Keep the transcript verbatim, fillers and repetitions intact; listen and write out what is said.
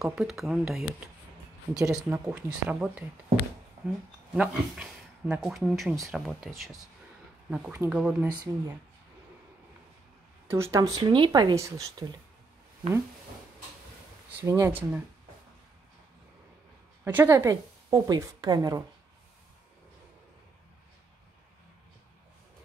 Копыткой он дает. Интересно, на кухне сработает? М? Но на кухне ничего не сработает сейчас. На кухне голодная свинья. Ты уже там слюней повесил, что ли? М? Свинятина. А что ты опять попой в камеру?